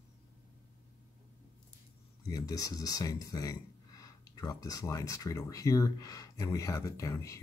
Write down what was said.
Again, this is the same thing. Drop this line straight over here, and we have it down here.